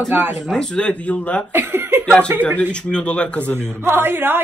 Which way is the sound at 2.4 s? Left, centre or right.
Centre.